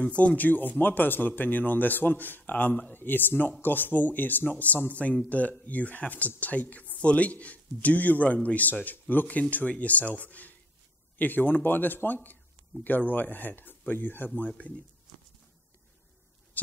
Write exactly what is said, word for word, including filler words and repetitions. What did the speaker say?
Informed you of my personal opinion on this one. Um, it's not gospel. It's not something that you have to take fully. Do your own research. Look into it yourself. If you want to buy this bike, go right ahead. But you have my opinion.